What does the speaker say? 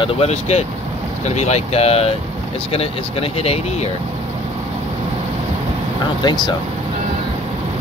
The weather's good. It's gonna be like, it's gonna hit 80 or I don't think so.